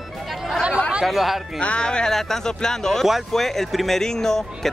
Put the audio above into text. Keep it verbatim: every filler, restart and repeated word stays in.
Carlos Harkin. Ah, la están soplando. ¿Cuál fue el primer himno que